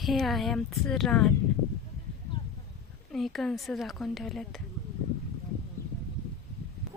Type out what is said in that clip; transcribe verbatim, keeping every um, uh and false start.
हे आहे आमचं रान. हे कणसं झाकून ठेवल्यात.